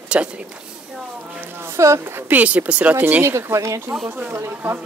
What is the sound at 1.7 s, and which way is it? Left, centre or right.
Speech, right.